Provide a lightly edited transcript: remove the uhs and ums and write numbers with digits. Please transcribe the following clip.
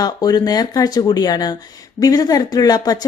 ഒരു നേർക്കാഴ്ച കൂടിയാണ്. വിവിധ തരത്തിലുള്ള പച്ച.